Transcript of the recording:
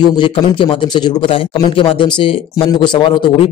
मुझे कमेंट के माध्यम से जरूर बताएं। कमेंट के माध्यम से मन में कोई सवाल हो तो वो भी।